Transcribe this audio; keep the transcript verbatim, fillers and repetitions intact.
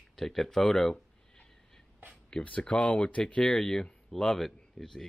Take that photo. Give us a call. We'll take care of you. Love it. It's